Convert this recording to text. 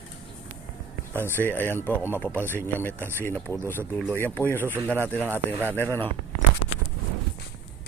Tansi, ayan po, kung mapapansin niyo, may tansi na po doon sa dulo. Yan po yung susundan natin ng ating runner, ano.